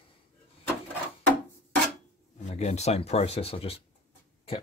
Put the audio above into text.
And again, same process, I just kept